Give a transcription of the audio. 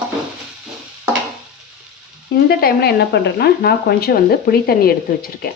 இந்த டைமில் என்ன பண்ணுறேன்னா, நான் கொஞ்சம் வந்து புளி தண்ணி எடுத்து வச்சுருக்கேன்.